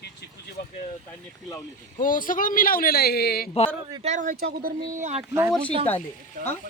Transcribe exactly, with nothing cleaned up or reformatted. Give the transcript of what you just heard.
चिकूची बाग ताईंनी एकटी लावली. हो, सगळं मी लावलेलं आहे हे. तर रिटायर व्हायच्या अगोदर मी आठ नऊ वर्ष इथं आले. हा?